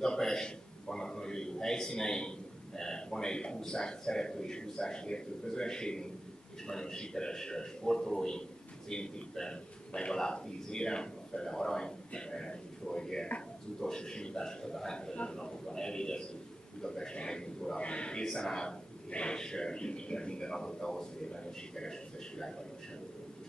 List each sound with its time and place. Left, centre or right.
0.0 s a man's voice: centre
18.2 s a man's voice: centre
19.0 s speech: left
19.3 s a man's voice: centre